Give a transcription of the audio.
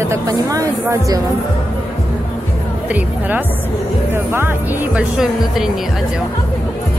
Я так понимаю, два отдела. Три. Раз, два и большой внутренний отдел.